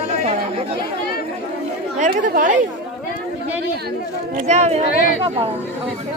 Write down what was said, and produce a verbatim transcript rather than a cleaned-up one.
मेरे को तो भाई मजा आवे।